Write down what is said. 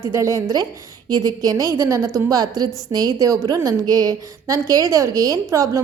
ಇದ್ದಾಳೆ ಅಂದರೆ ಇದಕ್ಕೇನೆ. ಇದು ನನ್ನ ತುಂಬ ಹತ್ರದ ಸ್ನೇಹಿತೆ ಒಬ್ಬರು ನನಗೆ, ನಾನು ಕೇಳಿದೆ ಅವ್ರಿಗೆ ಏನು ಪ್ರಾಬ್ಲಮ್.